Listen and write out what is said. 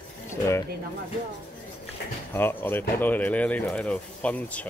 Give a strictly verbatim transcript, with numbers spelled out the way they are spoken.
誒，好，我哋睇到佢哋咧呢度喺度分場。